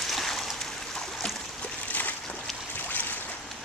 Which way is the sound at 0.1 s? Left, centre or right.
Centre.